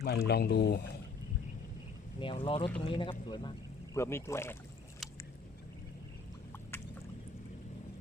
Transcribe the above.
มันลองดู แนวล้อรถตรงนี้นะครับ สวยมากเผื่อมีตัวแอบ